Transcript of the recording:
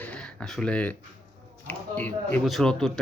আসলে এবছর অতটা।